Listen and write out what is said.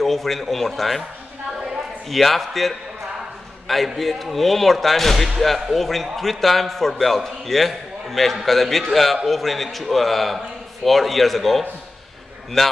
Overeem one more time. E after I beat one more time, I beat Overeem three times for belt. Yeah, imagine, because I beat Overeem 4 years ago. Now.